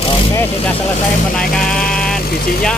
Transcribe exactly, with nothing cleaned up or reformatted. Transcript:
Oke, sudah selesai penaikan bijinya.